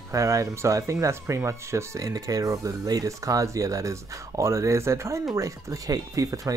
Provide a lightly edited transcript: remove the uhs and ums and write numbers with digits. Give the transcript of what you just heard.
Player item. So I think that's pretty much just the indicator of the latest cards. Yeah, that is all it is. They're trying to replicate FIFA